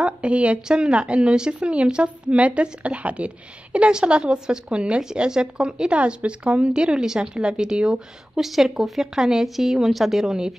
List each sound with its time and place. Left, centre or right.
0.0 s a woman's voice: right
8.4 s speech: centre